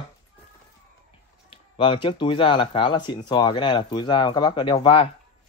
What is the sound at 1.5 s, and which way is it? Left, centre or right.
Speech, centre.